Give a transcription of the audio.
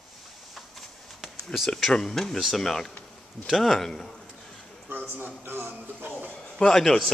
There's a tremendous amount done. Well, it's not done, but Well, I know it's